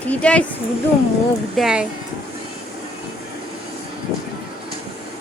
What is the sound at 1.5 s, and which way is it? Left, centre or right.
Speech, centre.